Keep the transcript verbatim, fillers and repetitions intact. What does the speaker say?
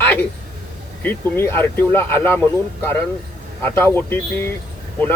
आहे की तुम्ही आर टी ओला आला म्हणून, कारण आता O T P.